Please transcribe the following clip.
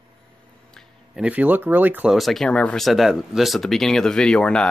And if you look really close, I can't remember if I said this at the beginning of the video or not,